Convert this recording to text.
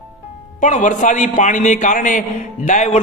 પણ વરસાદી પાણીને કારણે ડાયવર્ઝન.